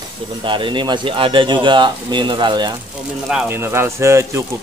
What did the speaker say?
Sebentar, ini masih ada juga mineral ya. Oh, mineral. Mineral secukupnya.